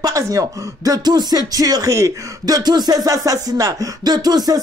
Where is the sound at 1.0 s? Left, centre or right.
Right.